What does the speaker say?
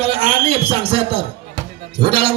Anip sang setter. Sudah.